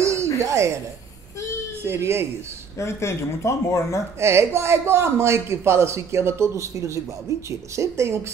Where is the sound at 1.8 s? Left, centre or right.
Right.